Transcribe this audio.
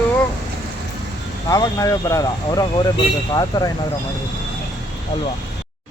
ನಾವಾಗ ನಾವೇ ಬರಲ್ಲ, ಅವ್ರಾಗ ಅವರೇ ಬರಬೇಕು. ಆ ಥರ ಏನಾದರೂ ಮಾಡಬೇಕು ಅಲ್ವಾ?